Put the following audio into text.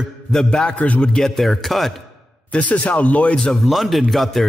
The backers would get their cut. This is how Lloyd's of London got their